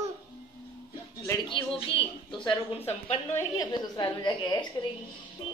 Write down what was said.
लड़की होगी तो सर्वगुण संपन्न होएगी, अपने ससुराल में जाके ऐश करेगी।